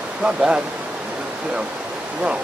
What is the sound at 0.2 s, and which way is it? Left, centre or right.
Speech, centre.